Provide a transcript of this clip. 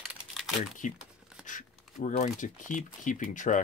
We're going to keep keeping track.